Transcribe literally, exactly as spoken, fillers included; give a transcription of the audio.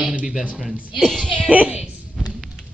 Gonna be best friends. In the chair, please.